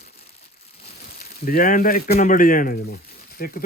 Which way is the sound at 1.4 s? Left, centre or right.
Left.